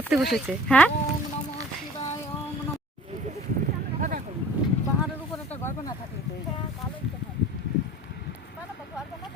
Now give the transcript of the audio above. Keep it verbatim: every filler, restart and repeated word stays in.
করতে বসেছে। হ্যাঁ, ওং নমঃ শিবায়, ওং নমঃ। পাহাড়ের উপর একটা ঘর বানা থাকলে তো।